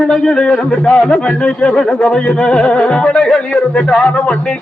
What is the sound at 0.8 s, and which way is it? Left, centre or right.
A man's voice, left.